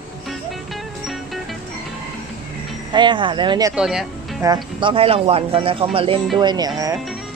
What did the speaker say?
ให้อาหารได้ไหมเนี่ยตัวเนี้ยฮะต้องให้รางวัลเขานะเขามาเล่นด้วยเนี่ยฮะ